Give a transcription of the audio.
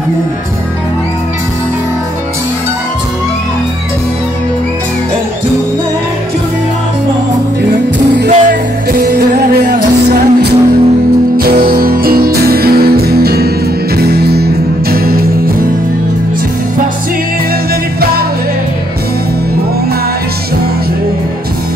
Elle tournait comme une enfant, une poupée derrière la scène. C'était facile de lui parler, on a échangé.